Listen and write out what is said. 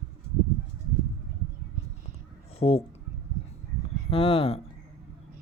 6 5.